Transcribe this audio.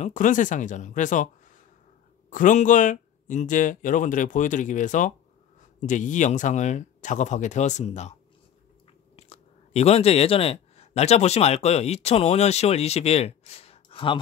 그런 세상이잖아요. 그래서 그런 걸 이제 여러분들에게 보여드리기 위해서 이제 이 영상을 작업하게 되었습니다. 이건 이제 예전에 날짜 보시면 알 거예요. 2005년 10월 20일.